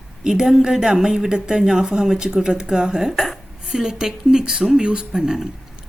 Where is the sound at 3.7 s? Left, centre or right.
Centre.